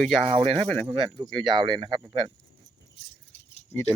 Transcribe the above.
ยาวๆเลยนะเพื่อนๆลูกยาวๆเลยนะครับเพื่อนๆมีแต่